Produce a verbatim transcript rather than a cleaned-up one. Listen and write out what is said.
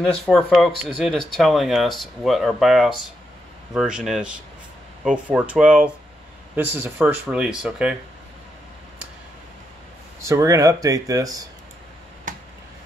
This for, folks, is it is telling us what our BIOS version is, oh four twelve. This is the first release, okay? So we're gonna update this.